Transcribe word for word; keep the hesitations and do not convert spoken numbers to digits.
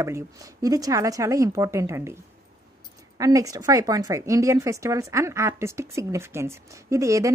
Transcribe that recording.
ఇది చాలా చాలా ఇంపార్టెంట్ అండి. And next five point five Indian festivals and artistic significance. ఇది ఏదైనా.